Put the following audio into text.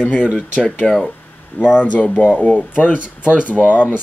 I'm here to check out Lonzo Ball. Well, first of all, I'm gonna